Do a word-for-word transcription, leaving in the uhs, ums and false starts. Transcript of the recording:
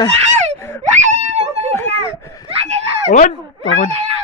Ulan! Tamam.